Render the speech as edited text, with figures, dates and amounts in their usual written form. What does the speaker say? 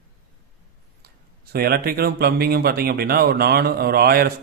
So எலக்ட்ரிக்கலும் ப்ளம்பிங்கும் பார்த்தீங்க அப்படின்னா ஒரு 1000.